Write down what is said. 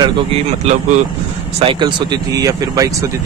लड़कों की मतलब साइकिल्स होती थी या फिर बाइक्स होती थी।